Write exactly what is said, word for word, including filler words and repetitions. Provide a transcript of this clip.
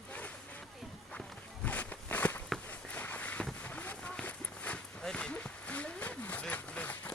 ได้ดิ ลื่นลื่น.